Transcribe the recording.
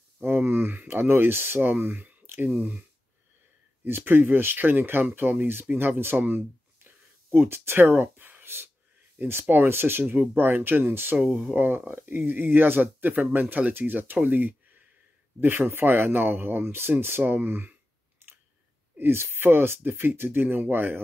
I noticed in his previous training camp, he's been having some good tear-ups in sparring sessions with Bryant Jennings. So he has a different mentality. He's a totally different fighter now. Since his first defeat to Dillian Whyte.